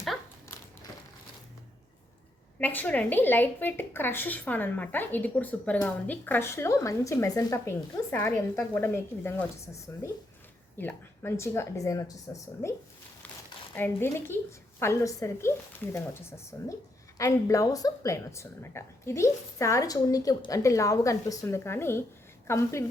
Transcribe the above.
Next చూడండి, light weight crush chiffon అనమాట. ఇది కూడా సూపర్గా ఉంది. క్రష్లో మంచి మెజంతా పింక్. శారీ అంతా కూడా మీకు ఈ విధంగా వచ్చేసేస్తుంది. ఇలా మంచిగా డిజైన్ వచ్చేసేస్తుంది. అండ్ దీనికి పళ్ళు వచ్చేసరికి ఈ విధంగా వచ్చేసేస్తుంది. And blouse plain వస్తుంది అనమాట. ఇది శారీ చూడనీకి అంటే లావుగా అనిపిస్తుంది కానీ కంప్లీట్గా.